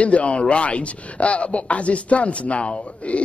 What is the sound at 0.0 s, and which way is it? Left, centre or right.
A man's voice, left.